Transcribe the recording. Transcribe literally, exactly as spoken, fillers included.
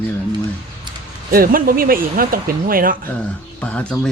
นี่แหละหน่วย เออ มันบ่มีมาอีกเนาะต้องเป็นหน่วยเนาะ เออปลาต้องไม่